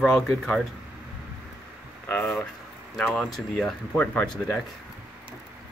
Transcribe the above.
Overall, good card. Now on to the important parts of the deck.